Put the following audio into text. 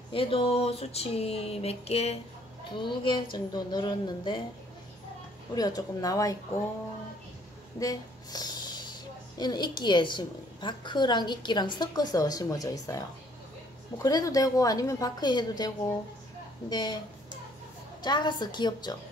얘도 수치 몇 개, 두 개 정도 늘었는데 뿌리가 조금 나와 있고, 근데 얘는 이끼에 바크랑 이끼랑 섞어서 심어져 있어요. 뭐 그래도 되고 아니면 바크에 해도 되고, 근데 작아서 귀엽죠.